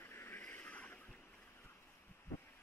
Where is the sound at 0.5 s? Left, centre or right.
Left.